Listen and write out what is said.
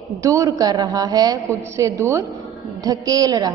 दूर कर रहा है, खुद से दूर धकेल रहा।